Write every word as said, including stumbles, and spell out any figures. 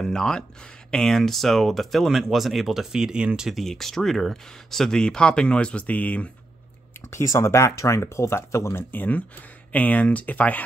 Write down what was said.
Knot, and so the filament wasn't able to feed into the extruder, so the popping noise was the piece on the back trying to pull that filament in. And if I